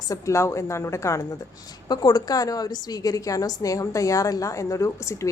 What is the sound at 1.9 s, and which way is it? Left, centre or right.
A woman's voice, left.